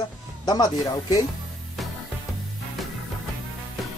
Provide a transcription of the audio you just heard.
Da madeira, ok?